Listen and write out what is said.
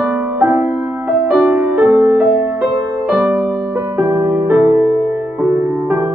(no speech)